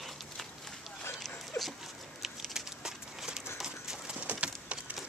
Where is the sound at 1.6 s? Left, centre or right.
Centre.